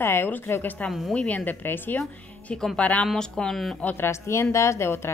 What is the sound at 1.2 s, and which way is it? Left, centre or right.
Speech, left.